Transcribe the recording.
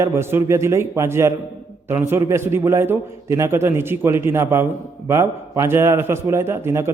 200 રૂપિયાથી લઈ 5300 રૂપિયા સુધી બોલાયો હતો. તેના કરતાં નીચી ક્વોલિટીના ભાવ 5000 આસપાસ બોલાયા હતા. તેના.